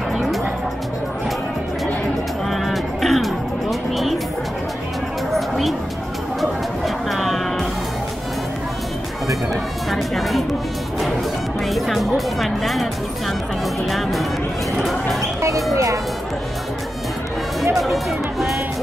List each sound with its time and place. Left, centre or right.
2.5 s music: centre
5.3 s a sound: centre
7.1 s music: centre
9.5 s a sound: centre
11.6 s music: centre
13.8 s music: centre
14.8 s a sound: centre
15.7 s music: right
17.7 s music: centre